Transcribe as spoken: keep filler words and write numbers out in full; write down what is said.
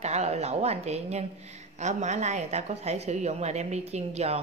Cả loại lẩu anh chị, nhưng ở Mã Lai người ta có thể sử dụng là đem đi chiên giòn.